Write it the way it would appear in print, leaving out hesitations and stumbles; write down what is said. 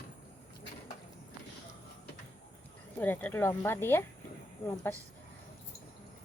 এবার একটা লম্বা দিয়ে লম্বা।